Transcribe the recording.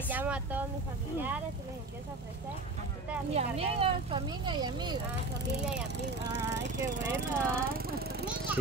Llamo a todos mis familiares y les empiezo a ofrecer. Y amigas, familia y amigos. Ah, familia y amigos. Ay, qué bueno.